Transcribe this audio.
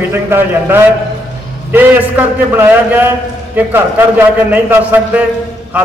میٹنگ دا ایجنڈا ہے۔ ایہہ اس کر کے بنایا گیا ہے کہ گھر گھر جا کے نہیں دس سکدے۔